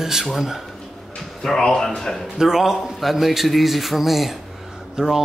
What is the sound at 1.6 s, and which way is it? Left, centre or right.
Speech, centre.